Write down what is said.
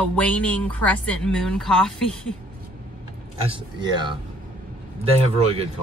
Waning Crescent Moon Coffee. Yeah. They have really good coffee.